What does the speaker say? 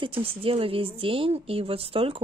С этим сидела весь день, и вот столько.